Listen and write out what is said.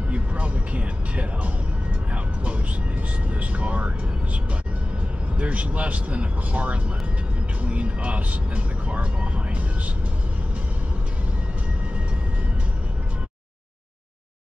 You probably can't tell how close this car is, but there's less than a car length between us and the car behind us.